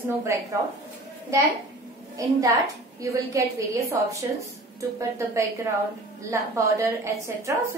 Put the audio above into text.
No background. Then in that you will get various options to put the background, border, etc. So